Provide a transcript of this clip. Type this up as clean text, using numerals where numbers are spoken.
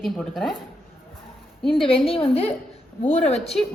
போட்டுக்கிறேன். இந்த வெந்தயம் வந்து ஊற வச்சு